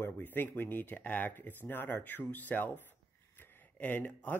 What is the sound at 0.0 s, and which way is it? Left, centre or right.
Speech, left.